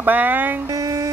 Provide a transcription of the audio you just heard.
Bạn.